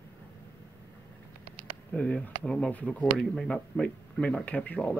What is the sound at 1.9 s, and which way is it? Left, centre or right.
Speech, centre.